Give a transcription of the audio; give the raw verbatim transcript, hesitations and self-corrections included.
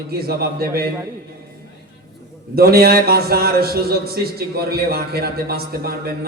কি জবাব দেবেন? দুনিয়ায় বাঁচার সুযোগ সৃষ্টি করলেও আখেরাতে বাঁচতে পারবেন না।